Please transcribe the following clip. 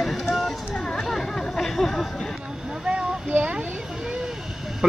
No veo.